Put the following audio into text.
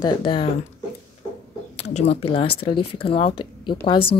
De uma pilastra ali, fica no alto. Eu quase